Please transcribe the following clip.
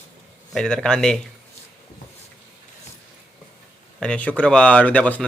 पहिले तर कांदे. आणि शुक्रवार, उद्यापासून.